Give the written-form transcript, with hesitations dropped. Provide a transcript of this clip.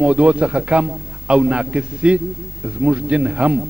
مودو څخه کم او ناقص سي، زموږ دین هم.